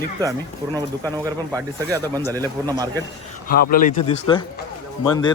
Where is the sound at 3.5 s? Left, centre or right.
Left.